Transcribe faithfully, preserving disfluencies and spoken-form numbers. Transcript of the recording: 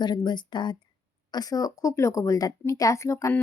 करत बसतात, असं खूप लोकं बोलतात. मी त्याच लोकांना.